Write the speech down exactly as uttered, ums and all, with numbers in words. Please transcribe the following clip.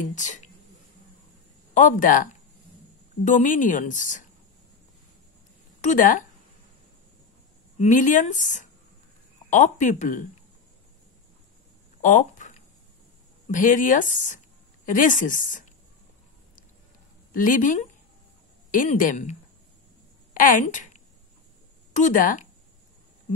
Of the dominions to the millions of people of various races living in them and to the.